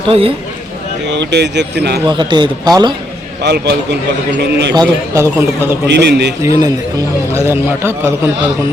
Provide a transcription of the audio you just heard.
1 చెప్తున్నా. 1.5. పాలు? పాలు 11 11 ఉన్నాయి. 11 11. ఈనింది. ఈనింది. అదే అనమాట. 11 11.